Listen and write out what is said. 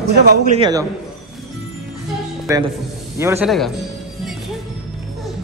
पूजा बाबू के लेके आ जाओ। देखो ये वाला चलेगा।